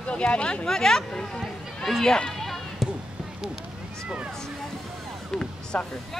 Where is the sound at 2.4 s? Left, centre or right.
Centre.